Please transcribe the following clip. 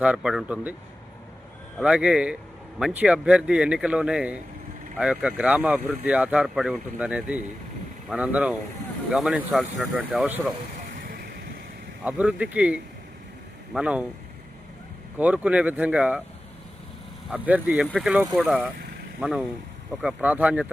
ఆధారపడి ఉంటుంది. అలాగే మంచి అభ్యర్థి ఎన్నికలోనే ఆ యొక్క గ్రామ అభివృద్ధి ఆధారపడి ఉంటుందనేది మనందరం గమనించాల్సినటువంటి అవసరం. అభివృద్ధికి మనం కోరుకునే విధంగా అభ్యర్థి ఎంపికలో కూడా మనం ఒక ప్రాధాన్యత.